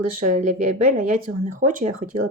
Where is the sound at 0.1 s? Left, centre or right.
Right.